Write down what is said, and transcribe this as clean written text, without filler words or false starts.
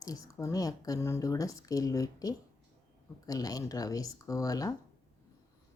తీసుకొని అక్కడ నుండి కూడా స్కేల్ పెట్టి ఒక లైన్ డ్రా వేసుకోవాలా.